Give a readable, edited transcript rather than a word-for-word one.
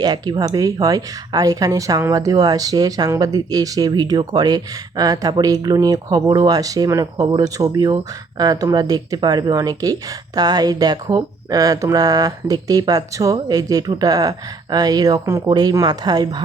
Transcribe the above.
একইভাবেই হয়। আর এখানে সাংবাদিকও আসে, সাংবাদিক এসে ভিডিও করে, তারপরে এগুলো নিয়ে খবরও আসে, মানে খবরও ছবিও তোমরা দেখতে পারবে অনেকেই। তাই দেখো, তোমরা দেখতেই পাচ্ছ এই জেঠুটা এরকম করেই মাথায়।